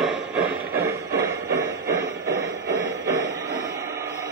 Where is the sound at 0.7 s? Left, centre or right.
Right.